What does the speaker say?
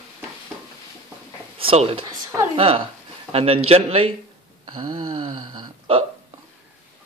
Solid. Solid. Ah. And then gently. Ah. Up.